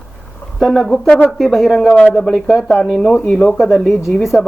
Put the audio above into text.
ತನ್ನ ಗುಪ್ತ ಭಕ್ತಿ ಬಹಿರಂಗವಾದ ಬಳಿಕ ತಾನಿನ್ನು ಈ ಲೋಕದಲ್ಲಿ ಜೀವಿಸಬಾರದು.